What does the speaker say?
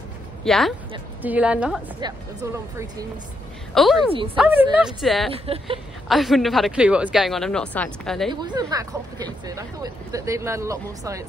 Yeah? Yep. Did you learn lots? Yeah, it was all on proteins. Oh, I would have loved it. I wouldn't have had a clue what was going on. I'm not a science girly. It wasn't that complicated. I thought that they'd learn a lot more science.